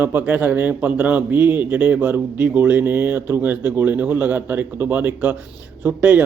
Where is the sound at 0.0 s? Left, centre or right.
Right.